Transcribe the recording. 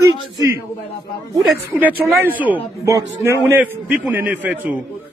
Rich ti. Wi de to layn so, bɔt pipul dɛn nɔ fɛt o.